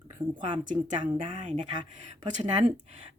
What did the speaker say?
ถึงความจริงจังได้นะคะ เพราะฉะนั้น